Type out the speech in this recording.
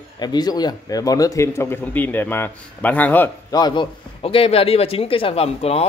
Em ví dụ nha, để bonus thêm cho cái thông tin để mà bán hàng hơn. Rồi, ok, bây giờ đi vào chính cái sản phẩm của nó.